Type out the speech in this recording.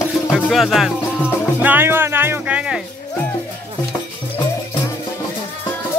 गोदान। नाई हुआ, नाई हुआ, कहीं गए?